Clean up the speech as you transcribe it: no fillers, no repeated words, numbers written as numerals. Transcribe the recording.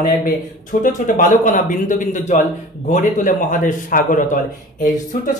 মনে রাখবে, ছোট ছোট বালুকণা বিন্দু বিন্দু জল গড়ে তোলে মহাদেশ সাগরতল। এই ছোট।